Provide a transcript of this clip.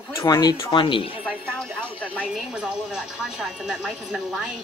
2020. Because I found out that my name was all over that contract and that Mike has been lying.